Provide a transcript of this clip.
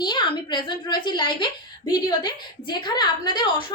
নিয়ে আমি প্রেজেন্ট রয়েছি লাইভে ভিডিওতে, যেখানে আপনাদের।